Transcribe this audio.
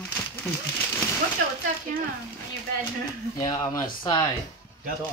What's up on your bed? Yeah, on my side.